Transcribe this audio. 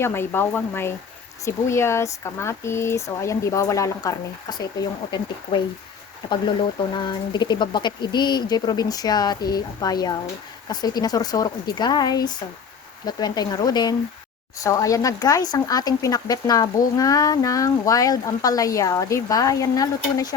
May bawang, may sibuyas, kamatis. O ayan, di ba, wala lang karne. Kasi ito yung authentic way na pagluluto ng digiti babakit idi, jay probinsya ti Apayao. Kasi tinasursurok idi, guys. So, lutuen tayo nga ruden. So, ayan na guys, ang ating pinakbet na bunga ng wild ampalaya. O, di ba? Ayan na, luto na siya.